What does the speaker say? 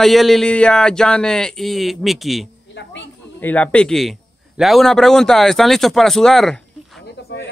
Nayeli, Lidia, Jane y Miki. Y la Piki. Le hago una pregunta, ¿están listos para sudar?